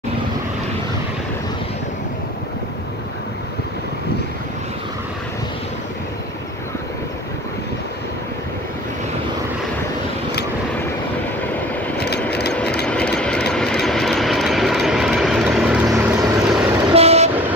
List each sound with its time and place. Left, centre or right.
12.8 s engine: centre
15.9 s vehicle: centre
16.9 s train: right